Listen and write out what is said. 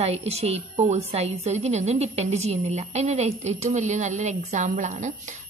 ഷേപ്പോ സൈസോ ഇതിനൊന്നും ഡിപ്പെൻഡ് ചെയ്യുന്നില്ല. അതിനൊരു ഏറ്റവും വലിയ നല്ലൊരു എക്സാമ്പിളാണ്.